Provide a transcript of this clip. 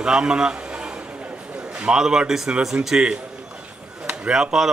బ్రాహ్మణ మార్వాడీస్ నివసించే వ్యాపార.